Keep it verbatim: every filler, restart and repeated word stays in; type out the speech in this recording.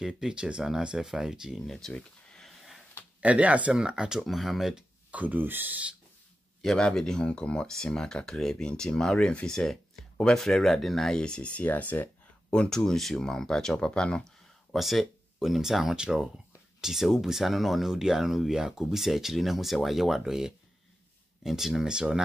Pictures anaasɛ five G network. Ɛde asɛm na ato Mohammed Kudus. Yɛba abɛdi ho nkɔmmɔ sima kakraa bi, nti ma werɛ mfi sɛ wobɛfrɛ Awurade na ayɛ sisi a sɛ ɔntu wo nsuo ma wo. Mpakyɛw, papa no ɔse onim sɛ ahokyerɛ wɔ hɔ, nti sɛ wobusa no na ɔne wodi ano no wie a, kɔbusa akyiri na hu sɛ wayɛ w'adɔyɛ. Nti no mesrɛ wo na.